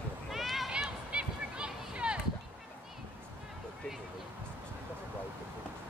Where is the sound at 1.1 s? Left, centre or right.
Right.